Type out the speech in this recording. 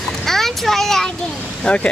I'll try that again. Okay.